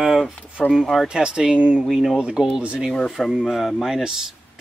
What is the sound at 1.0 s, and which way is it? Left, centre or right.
Speech, centre.